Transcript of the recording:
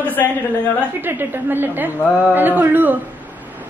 Sand ഇടല്ലേ ഞങ്ങളെ? ഇട്ടിട്ടോ മെല്ലട്ടെ, നല്ല കൊള്ളുവോ?